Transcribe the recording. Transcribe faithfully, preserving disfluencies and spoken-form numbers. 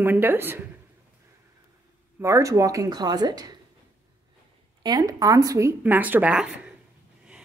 Windows, large walk-in closet, and ensuite master bath.